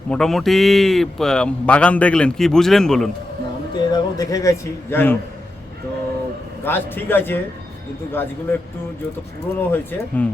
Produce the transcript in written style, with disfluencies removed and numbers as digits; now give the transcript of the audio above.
মোটামুটি বাগান দেখলেন, কি বুঝলেন বলুন? না, আমি তো এর আগেও দেখে গেছি, যাই হোক, তো গাছ ঠিক আছে, কিন্তু গাছগুলো একটু যেহেতু পুরনো হয়েছে।